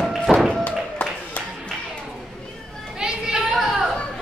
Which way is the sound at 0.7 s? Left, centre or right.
Left.